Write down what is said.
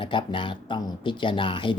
นะครับนะต้องพิจารณาให้